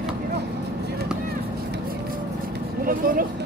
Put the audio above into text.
Ano to, no?